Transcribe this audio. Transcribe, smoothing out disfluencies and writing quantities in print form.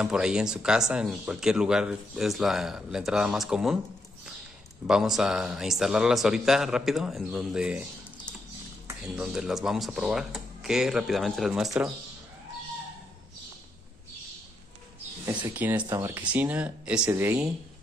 Por ahí en su casa, en cualquier lugar, es la entrada más común. Vamos a instalarlas ahorita rápido, en donde las vamos a probar, que rápidamente les muestro. Es aquí en esta marquesina, SDI.